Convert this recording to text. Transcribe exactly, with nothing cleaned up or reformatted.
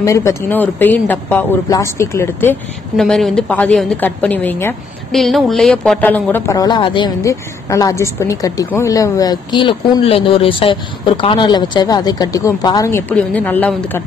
மாதிரி பார்த்தீங்கன்னா ஒரு பெயிண்ட் டப்பா ஒரு பிளாஸ்டிக்கில் எடுத்து இந்த மாதிரி வந்து பாதியை வந்து கட் பண்ணி வைங்க. அப்படி இல்லைன்னா உள்ளேயே போட்டாலும் கூட பரவாயில்ல, அதே வந்து நல்லா அட்ஜஸ்ட் பண்ணி கட்டிக்கும். இல்லை கீழே கூண்டில் இந்த ஒரு ச ஒரு கார்னரில் வச்சாவே அதை கட்டிக்கும். பாருங்கள் எப்படி வந்து நல்லா வந்து கட்.